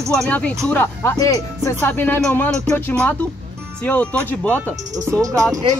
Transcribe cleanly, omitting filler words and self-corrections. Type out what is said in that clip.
A minha aventura, aê, cê sabe, né, meu mano, que eu te mato? Se eu tô de bota, eu sou o gato. Ele